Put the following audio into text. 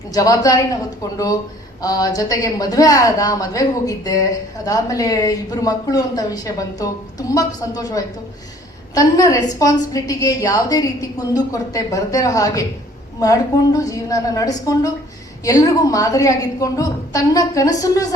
ಜವಾಬ್ದಾರಿನ ಹೊತ್ಕೊಂಡು, ಜೊತೆಗೆ ಮದುವೆ ಆದ, ಮದುವೆಗೆ ಹೋಗಿದ್ದೆ. ಅದಾದಮೇಲೆ ಇಬ್ಬರು ಮಕ್ಕಳು ಅಂತ ವಿಷಯ ಬಂತು, ತುಂಬ ಸಂತೋಷವಾಯಿತು. ತನ್ನ ರೆಸ್ಪಾನ್ಸಿಬಿಲಿಟಿಗೆ ಯಾವುದೇ ರೀತಿ ಕುಂದು ಕೊರತೆ ಬರ್ದಿರೋ ಹಾಗೆ ಮಾಡಿಕೊಂಡು, ಜೀವನನ ನಡೆಸ್ಕೊಂಡು, ಎಲ್ರಿಗೂ ಮಾದರಿಯಾಗಿದ್ಕೊಂಡು, ತನ್ನ ಕನಸನ್ನು.